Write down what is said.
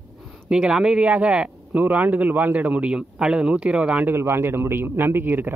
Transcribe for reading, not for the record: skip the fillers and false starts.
நீங்கள் அமைதியாக 100 ஆண்டுகள் வாழ்ந்திட முடியும் அல்லது 120 ஆண்டுகள் வாழ்ந்திட முடியும், நம்பிக்கை இருக்கிற.